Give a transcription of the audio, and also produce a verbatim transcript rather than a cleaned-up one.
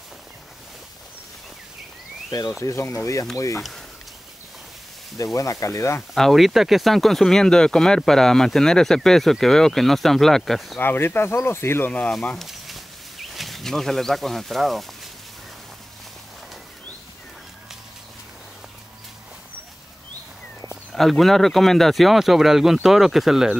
Pero sí son novillas muy de buena calidad. Ahorita, ¿qué están consumiendo de comer para mantener ese peso que veo que no están flacas? Ahorita solo silo nada más. No se les da concentrado. ¿Alguna recomendación sobre algún toro que se le,